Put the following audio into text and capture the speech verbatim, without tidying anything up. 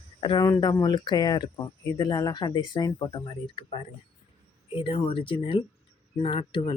ரவுண்டாக முழுக்கையாக இருக்கும். இதில் அழகாக டிசைன் போட்ட மாதிரி இருக்குது பாருங்கள். இதுதான் ஒரிஜினல் நாட்டு வளை.